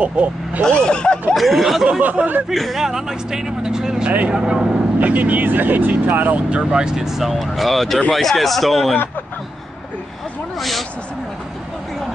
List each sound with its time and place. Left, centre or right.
0.0 s speech: right
0.7 s speech: centre
1.3 s speech: centre
1.9 s speech: right
2.5 s speech: centre
2.8 s speech: centre
5.0 s speech: right
6.5 s speech: centre
10.6 s speech: centre